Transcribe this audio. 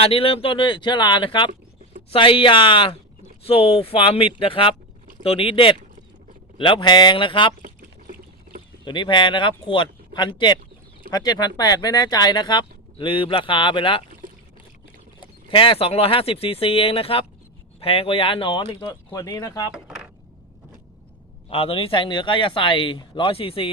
อันนี้เริ่มต้นด้วยเชื้อรานะครับ ไซยาโซฟามิดนะครับ ตัวนี้เด็ด แล้วแพงนะครับ ตัวนี้แพงนะครับ ขวด1,700 1,700 1,800ไม่แน่ใจนะครับ ลืมราคาไปแล้ว แค่250ซีซีเองนะครับ แพงกว่ายาหนอนอีกตัวขวดนี้นะครับ ตัวนี้แสงเหนือก็จะใส่100ซีซี